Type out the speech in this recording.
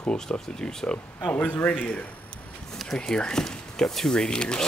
Cool stuff to do. So. Oh, where's the radiator? It's right here. Got two radiators.